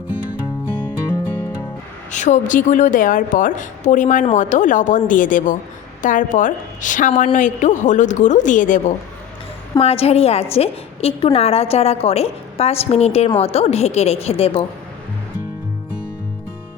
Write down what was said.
সবজিগুলো দেওয়ার পর পরিমাণ মতো লবণ দিয়ে দেব। তারপর সামান্য একটু হলুদ গুঁড়ো দিয়ে দেব। মাঝারি আঁচে একটু নাড়াচাড়া করে 5 মিনিটের মতো ঢেকে রেখে দেব।